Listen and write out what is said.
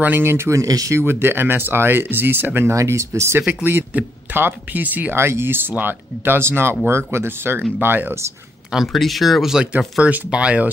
Running into an issue with the MSI Z790 specifically, the top PCIe slot does not work with a certain BIOS. I'm pretty sure it was like the first BIOS.